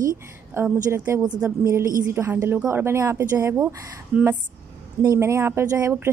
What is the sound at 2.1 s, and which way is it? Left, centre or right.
Speech, right.